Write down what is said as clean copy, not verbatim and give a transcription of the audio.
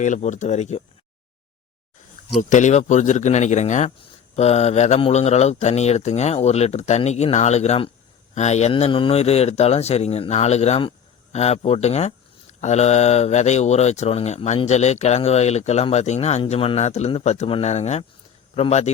வகைகளை பொறுத்த வரைக்கும் உங்களுக்கு தெளிவாக புரிஞ்சிருக்குன்னு நினைக்கிறேங்க. இப்போ விதை முழுங்குற அளவுக்கு தண்ணி எடுத்துங்க. 1 லிட்டர் தண்ணிக்கு 4 கிராம், எந்த நுண்ணுயிர் எடுத்தாலும் சரிங்க, 4 கிராம் போட்டுங்க. அதில் விதையை ஊற வச்சிடணுங்க. மஞ்சள் கிழங்கு வகைகளுக்கெல்லாம் பார்த்தீங்கன்னா 5 மணி நேரத்துலேருந்து 10 மணி நேரங்க. அப்புறம் பார்த்தீங்கன்னா.